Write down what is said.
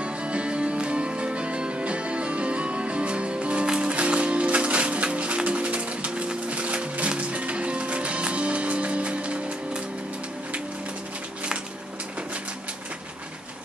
(no speech)